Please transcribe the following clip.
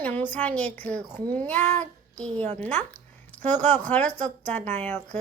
영상에 그 공약이었나? 그거 걸었었잖아요.